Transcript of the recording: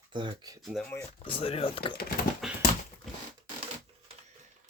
Так, де моя зарядка?